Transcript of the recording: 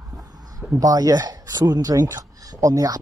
And buy your food and drink on the app.